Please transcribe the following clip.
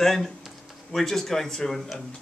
Then we're just going through and